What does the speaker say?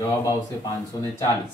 જવાબ આવશે 540.